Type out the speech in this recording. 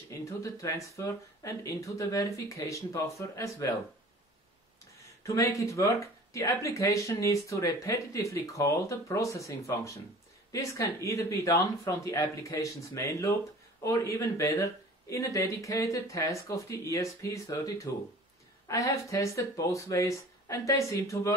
Into the transfer and into the verification buffer as well. To make it work, the application needs to repetitively call the processing function. This can either be done from the application's main loop or, even better, in a dedicated task of the ESP32. I have tested both ways and they seem to work.